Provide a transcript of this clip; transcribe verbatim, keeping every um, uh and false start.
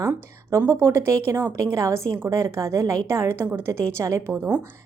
ரொம்ப போட்டு தேய்க்கணும் அப்படிங்கிற அவசியம் கூட இருக்காது. லைட்டாக அழுத்தம் கொடுத்து தேய்ச்சாலே போதும்.